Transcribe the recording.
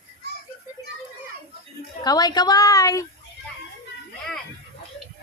Kaway, kaway!